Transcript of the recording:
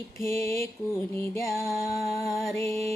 फेकून द्या रे.